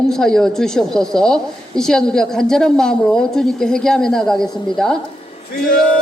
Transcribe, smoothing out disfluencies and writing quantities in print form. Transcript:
용서하여 주시옵소서. 이 시간 우리가 간절한 마음으로 주님께 회개하며 나아가겠습니다. 주여!